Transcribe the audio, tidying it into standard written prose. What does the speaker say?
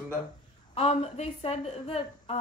From them? They said that.